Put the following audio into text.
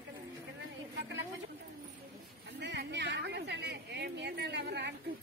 అన్ని ఆడపిల్లలే, ఏ మిగతా ఎవరు.